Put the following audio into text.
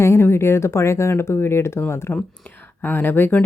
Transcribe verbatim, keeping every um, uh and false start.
ഇങ്ങനെ വീഡിയോ എടുത്ത് പുഴയൊക്കെ കണ്ടപ്പോൾ വീഡിയോ എടുത്തത് മാത്രം. അങ്ങനെ പോയിക്കൊണ്ട്.